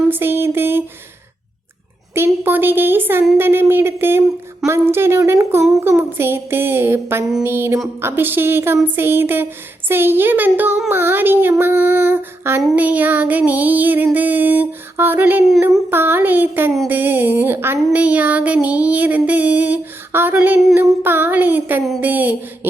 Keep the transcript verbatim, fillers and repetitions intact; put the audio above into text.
செய்து தென்பொதிகை சந்தனம் எடுத்து மஞ்சளுடன் குங்குமம் சேர்த்து பன்னீரும் அபிஷேகம் செய்து செய்ய வந்தோம் மாரியம்மா. அன்னையாக நீ இருந்து அருளென்னும் பாலை தந்து, அன்னையாக நீ இருந்து அருளென்னும் பாலை தந்து.